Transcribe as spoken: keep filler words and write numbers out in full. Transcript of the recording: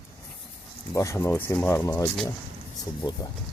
Бажано всім гарного дня. Субота.